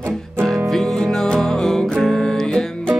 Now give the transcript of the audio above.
Naj vino ogreje mi.